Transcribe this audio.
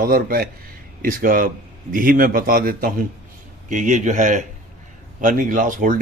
रुपये। इसका यही मैं बता देता हूँ कि ये जो है गनी ग्लास होल्डिंग।